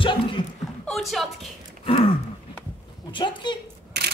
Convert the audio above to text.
Ciotki. U ciotki. U ciotki?